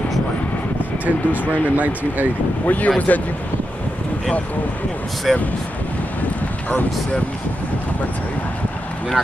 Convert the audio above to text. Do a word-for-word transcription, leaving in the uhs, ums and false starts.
Ten Deuce Raymond, nineteen eighty. What year was that you? In the seventies, early seventies. Back to eighty. And then I